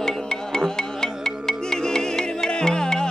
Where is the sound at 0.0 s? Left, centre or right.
Centre.